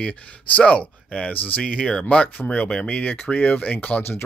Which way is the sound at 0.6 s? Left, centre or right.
Left.